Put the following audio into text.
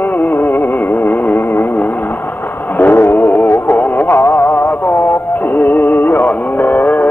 무궁화도 피었네.